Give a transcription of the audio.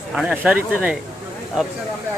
आणि अशा रीतीने.